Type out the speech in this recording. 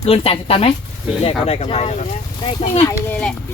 เกิน30ตันไหม ปีแรกก็ได้กำไรแล้วครับ ได้กำไรเลยแหละ